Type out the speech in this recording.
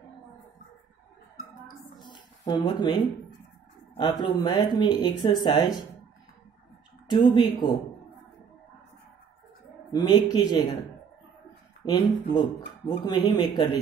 Homework में आप लोग मैथ में एक्सरसाइज 2B को मेक कीजिएगा in book, book में ही मेक कर लीजिएगा।